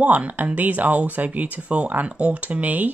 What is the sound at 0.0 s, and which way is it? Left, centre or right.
Speech, right.